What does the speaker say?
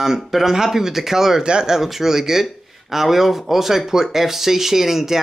But I'm happy with the color of that. That looks really good. We also put FC sheeting down.